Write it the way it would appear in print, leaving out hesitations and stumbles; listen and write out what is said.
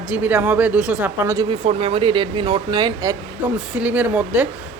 GB RAM হবে, 256 GB phone memory, Redmi note 9, একদম স্লিমের মধ্যে।